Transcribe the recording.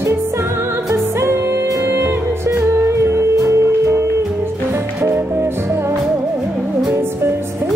Song for centuries. Her song whispers.